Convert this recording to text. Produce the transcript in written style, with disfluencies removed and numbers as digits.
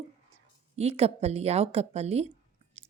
ಈ ಕಪ್ಪಲ್ಲಿ, ಯಾವ ಕಪ್ಪಲ್ಲಿ?